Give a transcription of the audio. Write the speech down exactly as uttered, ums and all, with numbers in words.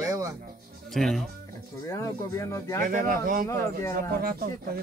Sí. Estuvieron los gobiernos de antes, no, no los dieron.